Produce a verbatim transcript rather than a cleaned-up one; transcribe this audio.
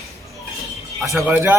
আশা করা যায়।